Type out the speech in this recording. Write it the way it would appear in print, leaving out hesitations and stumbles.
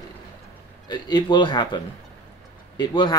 It will happen. It will happen.